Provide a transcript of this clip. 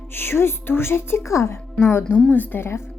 Щось дуже цікаве. На одному з дерев.